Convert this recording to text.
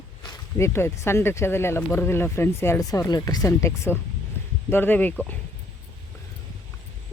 ಇದಿಟ್ಟು ಹೋಯ್ತು. ಸಣ್ಣ ರಿಕ್ಷಾದಲ್ಲೆಲ್ಲ ಬರೋದಿಲ್ಲ ಫ್ರೆಂಡ್ಸ್. 2000 ಲೀಟ್ರ್ ಸಿಂಟೆಕ್ಸು ದೊಡ್ಡದೇ ಬೇಕು.